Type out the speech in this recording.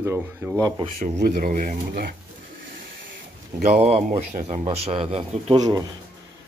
Выдрал, и лапу все выдрал я ему, да. Голова мощная там большая, да. Тут тоже.